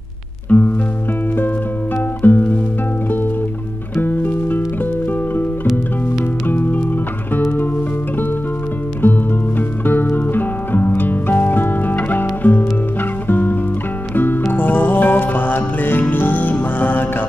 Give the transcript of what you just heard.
ขอฝากเพลงนี้มากับ